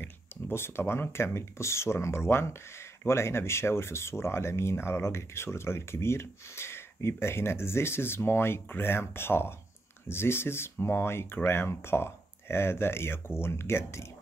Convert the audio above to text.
نبص طبعا ونكمل. بص الصورة number 1، الولد هنا بيشاور في الصورة على مين؟ على راجل، صورة راجل كبير. يبقى هنا this is my grandpa. This is my grandpa. هذا يكون جدي.